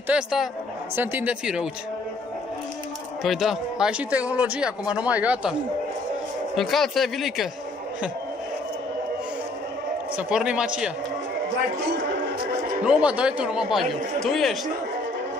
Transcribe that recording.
Ăsta se întinde firul, uite. Păi da, ai și tehnologie acum, nu mai gata. Încalță, Vilică. Să pornim aceea. Dai tu? Nu mă, dai tu, nu mă bag eu. Tu ești.